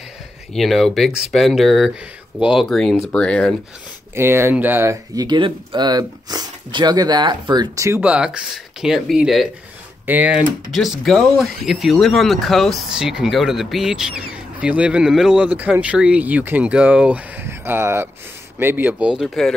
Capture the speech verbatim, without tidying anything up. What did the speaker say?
You know, big spender, Walgreens brand. And uh, you get a, a jug of that for two bucks. Can't beat it. And just go, if you live on the coasts, you can go to the beach. If you live in the middle of the country, you can go uh, maybe a boulder pit.